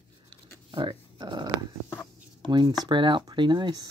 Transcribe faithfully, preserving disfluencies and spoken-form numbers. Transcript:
All right, uh, wings spread out pretty nice.